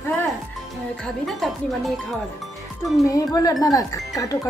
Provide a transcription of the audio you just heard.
হ্যাঁ খাবি না, চাটনি বানিয়ে খাওয়া যাবে। তো মেয়ে বলে না না কাটো।